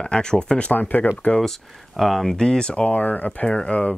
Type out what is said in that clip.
Actual finish line pickup goes, these are a pair of